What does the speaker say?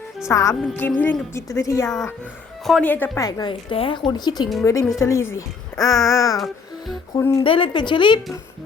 3เป็นเกมที่เล่นกับจิตวิทยา ข้อนี้อาจจะแปลกหน่อย แต่ให้คุณคิดถึง Murder Mystery สิ คุณได้เล่นเป็น sheriff.